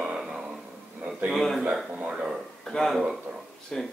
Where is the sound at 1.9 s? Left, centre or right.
Right.